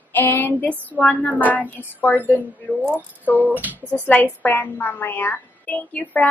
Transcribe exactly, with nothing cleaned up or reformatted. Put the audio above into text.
And this one naman is Cordon Bleu. So, isa-slice pa yan mamaya. Thank you, Fran.